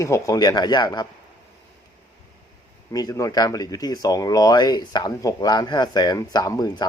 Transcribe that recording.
6 ของเหรียญหายากนะครับ มีจำนวนการผลิตอยู่ที่ 236,533,000